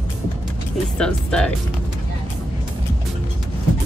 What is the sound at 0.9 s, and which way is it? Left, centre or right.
Speech, centre.